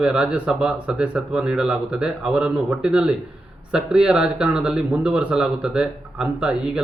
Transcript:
ರಾಜ್ಯಸಭಾ ಸದಸ್ಯತ್ವ ನೀಡಲಾಗುತ್ತದೆ. ಅವರನ್ನು ಒಟ್ಟಿನಲ್ಲಿ ಸಕ್ರಿಯ ರಾಜಕಾರಣದಲ್ಲಿ ಮುಂದುವರಿಸಲಾಗುತ್ತದೆ ಅಂತ ಈಗಲೇ.